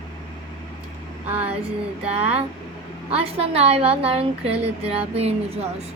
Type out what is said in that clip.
Ağzını da. Aslan hayvanların kralıdır, haberiniz olsun.